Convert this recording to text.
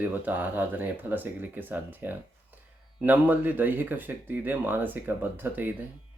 ದೇವತಾ ಆರಾಧನೆಯ ಫಲ ಸಿಗಲಿಕ್ಕೆ ಸಾಧ್ಯ. ನಮ್ಮಲ್ಲಿ ದೈಹಿಕ ಶಕ್ತಿ ಇದೆ, ಮಾನಸಿಕ ಬದ್ಧತೆ ಇದೆ.